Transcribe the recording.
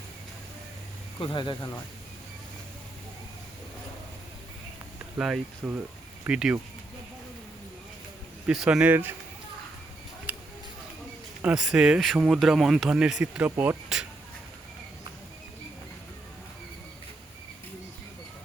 কোথায় দেখানো হয়? Live video. পিছনের আছে সমুদ্র মন্থনের চিত্রপট।